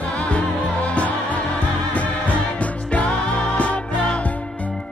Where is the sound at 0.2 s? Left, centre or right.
Left.